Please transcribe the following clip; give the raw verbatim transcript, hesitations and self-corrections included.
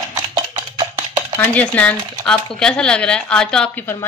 हाँ जी हसनैन, आपको कैसा लग रहा है? आज तो आपकी फरमाइश।